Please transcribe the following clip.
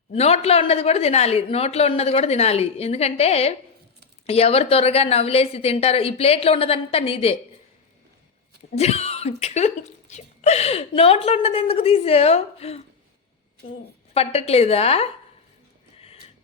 నోట్లో ఉన్నది కూడా తినాలి, నోట్లో ఉన్నది కూడా తినాలి. ఎందుకంటే ఎవరు త్వరగా నవ్వులేసి తింటారో. ఈ ప్లేట్లో ఉన్నదంతా నీదే. నోట్లో ఉన్నది ఎందుకు తీసావు? పట్టట్లేదా?